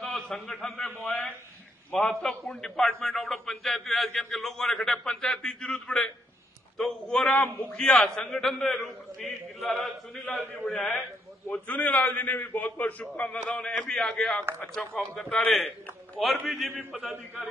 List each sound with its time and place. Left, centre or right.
0.0 s a man's voice: centre